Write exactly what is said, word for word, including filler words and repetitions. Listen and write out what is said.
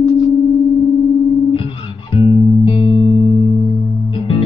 (no speech)